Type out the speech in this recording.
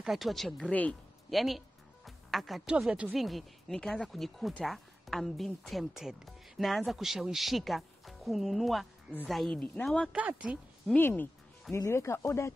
Akatoa cha grey, yani akatoa viatu vingi, nikaanza kujikuta I'm being tempted, naanza kushawishika kununua zaidi, na wakati mimi niliweka oda.